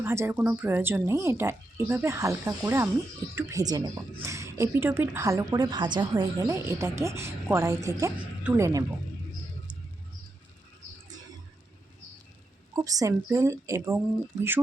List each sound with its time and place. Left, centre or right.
0.0 s a woman's voice: centre
12.7 s a woman's voice: centre